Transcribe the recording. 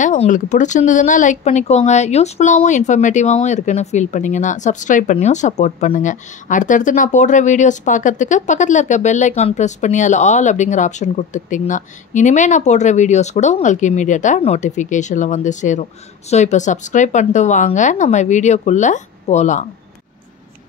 உங்களுக்கு பிடிச்சிருந்ததுன்னா லைக் பண்ணிக்கோங்க. யூஸ்ஃபுல்லாகவும் இன்ஃபர்மேட்டிவாகவும் இருக்குன்னு ஃபீல் பண்ணிங்கன்னா சப்ஸ்கிரைப் பண்ணியும் சப்போர்ட் பண்ணுங்கள். அடுத்தடுத்து நான் போடுற வீடியோஸ் பார்க்கறதுக்கு பக்கத்தில் இருக்க bell icon press பண்ணி அதில் ஆல் அப்படிங்கிற ஆப்ஷன் கொடுத்துக்கிட்டிங்கன்னா இனிமேல் நான் போடுற வீடியோஸ் கூட உங்களுக்கு இமீடியட்டாக நோட்டிஃபிகேஷனில் வந்து சேரும். ஸோ இப்போ சப்ஸ்கிரைப் பண்ணிட்டு வாங்க, நம்ம வீடியோக்குள்ளே போகலாம்.